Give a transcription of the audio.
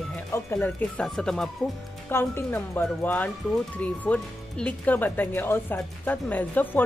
हैं और कलर के साथ साथ हम आपको काउंटिंग नंबर 1 2 3 4 लिख कर बताएंगे और साथ साथ मैच the.